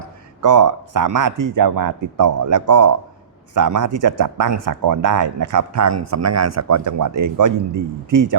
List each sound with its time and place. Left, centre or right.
0.4 s speech: right